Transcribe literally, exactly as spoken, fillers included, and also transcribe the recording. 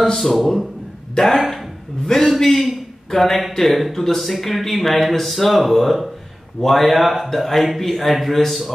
Console that will be connected to the security management server via the I P address.